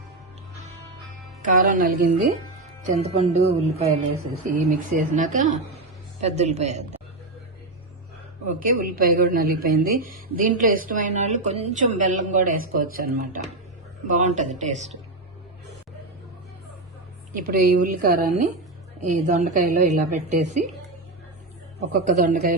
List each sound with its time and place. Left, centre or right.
1.4 s a woman's voice: right
8.4 s a woman's voice: right
17.3 s a woman's voice: right
21.8 s a woman's voice: right